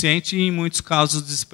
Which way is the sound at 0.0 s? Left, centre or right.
Right.